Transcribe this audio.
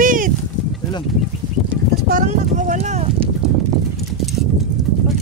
Ilan? Tapos parang nakawala.